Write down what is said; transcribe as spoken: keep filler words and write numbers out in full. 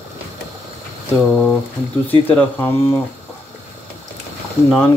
तो दूसरी तरफ हम नान।